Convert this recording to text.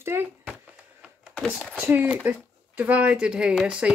There's two divided here, so